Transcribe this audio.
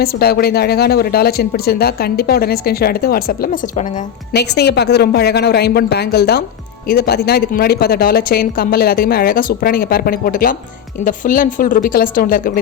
Suit ஆகக்கூடிய இந்த அழகான ஒரு டாலர் செயின் பிடிச்சிருந்தா கண்டிப்பாக உடனே ஸ்க்ரீன்ஷாட் எடுத்து வாட்ஸ்அப்பில் மெசேஜ் பண்ணுங்கள். நெக்ஸ்ட் நீங்கள் பார்க்குறது ரொம்ப அழகான ஒரு ஐம்பொன் பேங்கிள் தான். இது பார்த்தீங்கன்னா இதுக்கு முன்னாடி பார்த்த டாலர் செயின், கம்மல் எல்லாத்துக்குமே அழகாக சூப்பராக நீங்கள் பேர் பண்ணி போட்டுக்கலாம். இந்த full and full ruby colour ஸ்டோனில் இருக்கக்கூடிய.